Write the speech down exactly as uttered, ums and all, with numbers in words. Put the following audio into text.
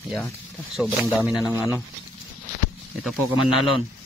Yan, sobrang dami na ng ano. Ito po, Kamannalon.